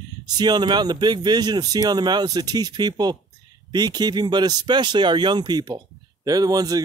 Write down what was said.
See on the Mountain, the big vision of See on the Mountain is to teach people beekeeping, but especially our young people. They're the ones that